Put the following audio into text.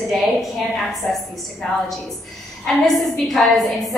Today can access these technologies. And this is because in